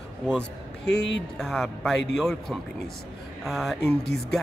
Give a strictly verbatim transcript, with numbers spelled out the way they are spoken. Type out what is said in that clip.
Was paid uh, by the oil companies uh, in disguise.